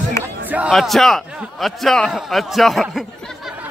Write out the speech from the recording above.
अच्छा अच्छा अच्छा।